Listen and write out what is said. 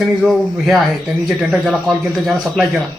जो हे आहे, त्यांनी जे टेंडर ज्याला कॉल केलं, तर ज्याला सप्लाय केला.